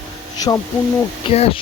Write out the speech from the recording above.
সম্পূর্ণ ক্যাশ।